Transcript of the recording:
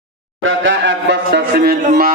টাকা এক বস্তা সিমেন্ট। মা।